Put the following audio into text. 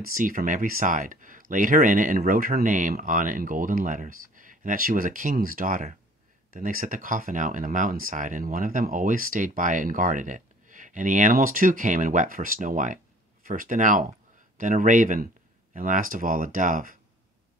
See from every side, laid her in it, and wrote her name on it in golden letters, and that she was a king's daughter. Then they set the coffin out in the mountain side, and one of them always stayed by it and guarded it. And the animals too came and wept for Snow White, first an owl, then a raven, and last of all a dove.